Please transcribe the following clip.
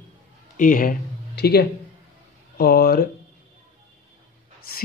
ए है, ठीक है, और।